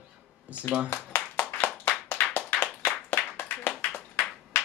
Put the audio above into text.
Спасибо.